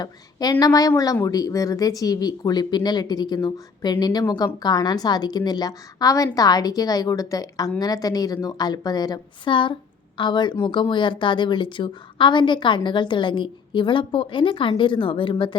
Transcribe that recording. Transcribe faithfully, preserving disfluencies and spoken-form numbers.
എണ്ണമയമുള്ള മുടി വെറുതെ ചീവി കുളിപ്പിന്നലിട്ടിരിക്കുന്നു. പെണ്ണിന്റെ മുഖം കാണാൻ സാധിക്കുന്നില്ല. അവൻ താടിക്ക് കൈകൊടുത്ത് അങ്ങനെ തന്നെ ഇരുന്നു അല്പനേരം. സാർ. അവൾ മുഖമുയർത്താതെ വിളിച്ചു. അവന്റെ കണ്ണുകൾ തിളങ്ങി. ഇവളപ്പോ എന്നെ കണ്ടിരുന്നോ വരുമ്പോ?